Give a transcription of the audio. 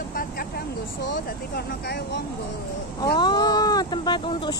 Tempat kadang nggo show, dadi kono kae wong nggo. Oh, tempat untuk.